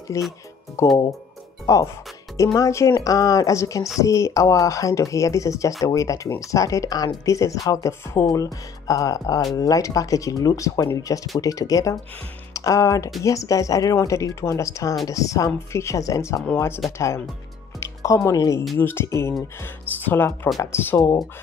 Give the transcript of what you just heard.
Go off. Imagine, and as you can see our handle here, this is just the way that we insert it, and this is how the full light package looks when you just put it together. And yes guys, I really wanted you to understand some features and some words that I commonly used in solar products. So